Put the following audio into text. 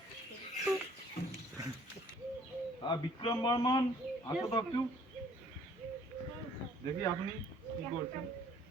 বিক্রম বর্মন, আসো তো একটু দেখি আপনি কি করছেন।